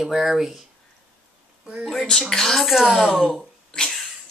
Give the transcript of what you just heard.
Where are we? We're in Chicago. Austin.